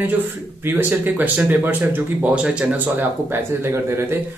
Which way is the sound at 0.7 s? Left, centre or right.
Right.